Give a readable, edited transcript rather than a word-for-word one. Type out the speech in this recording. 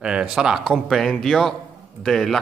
Sarà compendio della